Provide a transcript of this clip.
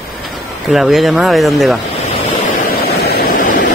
Que la voy a llamar a ver dónde va.